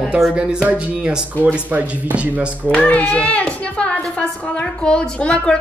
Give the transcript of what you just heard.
Tá organizadinha as cores pra dividir nas coisas. Ah, é, eu tinha falado, eu faço color code. Uma cor